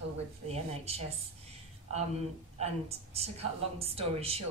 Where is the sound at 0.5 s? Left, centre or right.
Centre.